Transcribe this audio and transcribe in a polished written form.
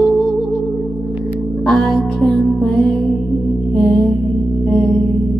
I can't wait.